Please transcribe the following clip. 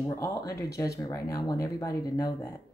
We're all under judgment right now. I want everybody to know that.